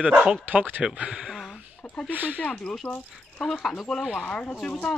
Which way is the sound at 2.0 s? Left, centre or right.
Right.